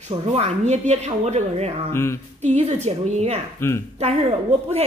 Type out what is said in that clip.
说实话，你也别看我这个人啊，第一次接触音乐，但是我不太。